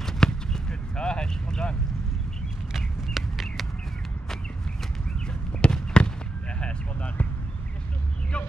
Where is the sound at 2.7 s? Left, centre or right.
Centre.